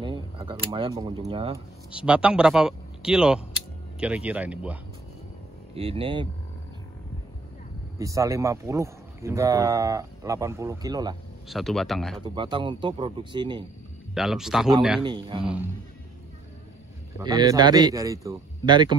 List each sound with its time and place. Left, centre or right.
0.0 s speech: centre
1.9 s speech: centre
5.8 s speech: centre
8.0 s speech: centre
11.4 s speech: centre
12.4 s speech: centre
14.1 s speech: centre
15.0 s speech: centre
17.2 s speech: centre